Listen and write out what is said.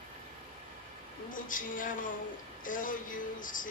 Luciano, Luciano.